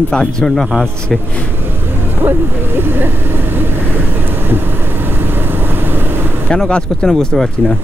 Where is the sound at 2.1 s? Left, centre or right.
Right.